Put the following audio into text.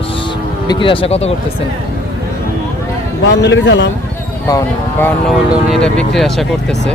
বিক্রির আশা কত করতেছেন? 52 লেগে চালাম। 52 হলে উনি এটা বিক্রির আশা করতেছে।